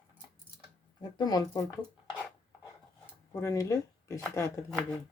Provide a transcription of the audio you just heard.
একদম অল্প অল্প করে নিলে বেশি তাড়াতাড়ি হয়ে যাবে।